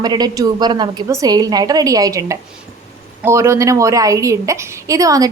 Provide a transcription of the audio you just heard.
താമരയുടെ ട്യൂബർ നമുക്കിപ്പോൾ സെയിലിനായിട്ട് റെഡി ആയിട്ടുണ്ട്. ഓരോന്നിനും ഓരോ ID ഉണ്ട്. ഇത് വന്നിട്ട്.